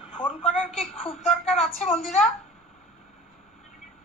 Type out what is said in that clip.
Phone করার কি খুব দরকার আছে মন্দিরা?